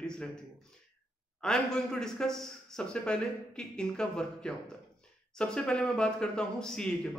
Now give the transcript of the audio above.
रहती हैं। I am going to discuss सबसे पहले कि इनका वर्क क्या होता है। सबसे पहले मैं बात करता हूँ सीए के।